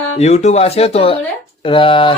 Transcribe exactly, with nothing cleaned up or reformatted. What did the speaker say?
YouTube আছে তো।